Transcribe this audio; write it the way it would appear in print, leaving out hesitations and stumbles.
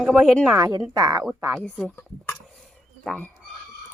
ก็บ่เห็นหน้าเห็นตาโอ้ตายซื่อๆตาย